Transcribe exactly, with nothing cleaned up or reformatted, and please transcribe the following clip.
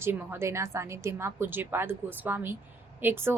મહોદયના સાનિધ્યમાં પૂજ્યપાદ ગોસ્વામી એકસો.